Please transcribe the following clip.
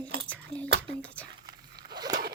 Молодец, молодец, молодец.